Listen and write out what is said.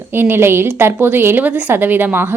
இந்நிலையில் தற்போது 70%